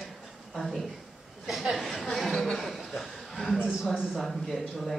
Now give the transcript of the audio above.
I think. It's as close as I can get to a language.